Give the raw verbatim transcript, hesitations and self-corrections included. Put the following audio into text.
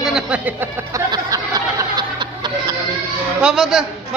Mapata.